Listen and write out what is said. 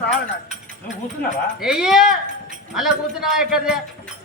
నువ్వు కూర్చున్నావా? ఎయ్యి మళ్ళా కూర్చున్నావా ఎక్కడిదే?